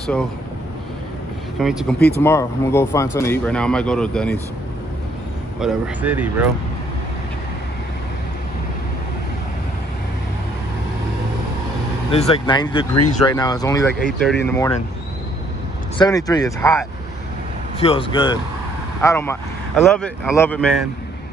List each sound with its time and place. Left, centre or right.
1.6 s speech: centre
2.0 s speech: left
2.2 s speech: centre
5.6 s speech: centre
12.1 s speech: centre
16.0 s speech: centre